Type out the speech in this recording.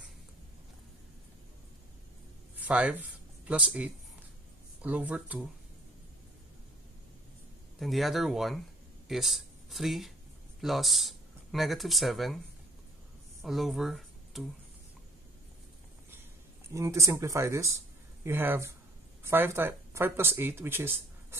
5 plus 8 all over 2. Then the other one is 3 plus negative 7 all over 2. You need to simplify this. You have 5 times 5 plus 8, which is